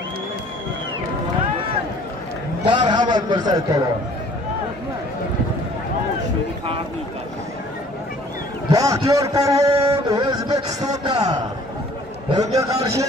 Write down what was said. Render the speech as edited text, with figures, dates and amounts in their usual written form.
Marhamat Mirsaid polvon. Baxtiyor polvon O'zbekistonda. Unga qarshi.